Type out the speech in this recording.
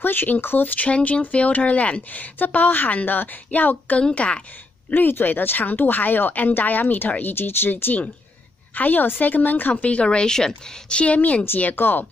Which includes changing filter length，这包含了要更改滤嘴的长度，还有 and diameter 以及直径，还有 segment configuration 切面结构。